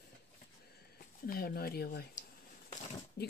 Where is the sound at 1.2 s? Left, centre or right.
Left.